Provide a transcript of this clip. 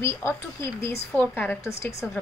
We ought to keep these four characteristics of